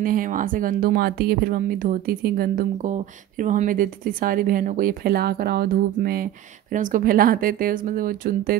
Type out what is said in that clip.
हैं, वहाँ से गंदम आती है, फिर मम्मी धोती थी गंदम को, फिर वो हमें देती थी सारी बहनों को, ये फैला कर आओ धूप में, फिर हम उसको फैलाते थे, उसमें से वो चुनते।